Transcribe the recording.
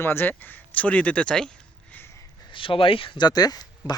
মাঝে ছড়িয়ে দিতে চাই, সবাই যাতে।